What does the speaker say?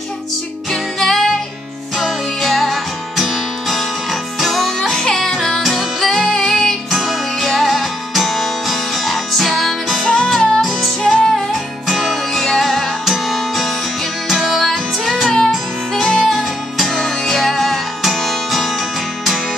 Catch a grenade for ya. I throw my hand on a blade for ya. I jump in front of a train for ya. You know I'd do anything for ya.